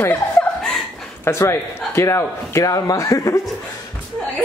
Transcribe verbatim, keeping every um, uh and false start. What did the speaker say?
Right. That's right. Get out. Get out of my...